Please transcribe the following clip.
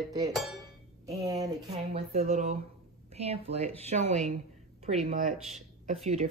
It, and it came with a little pamphlet showing pretty much a few different.